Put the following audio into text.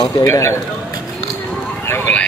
ទៀតអីដែរ?